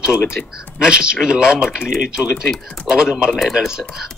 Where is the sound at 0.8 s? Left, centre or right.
Centre.